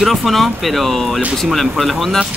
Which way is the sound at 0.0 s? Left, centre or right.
Centre.